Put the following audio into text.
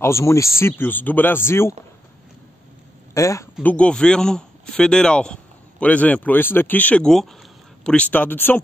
Aos municípios do Brasil é do governo federal. Por exemplo, esse daqui chegou para o estado de São